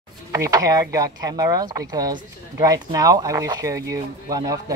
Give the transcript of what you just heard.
Prepare your cameras because right now I will show you one of the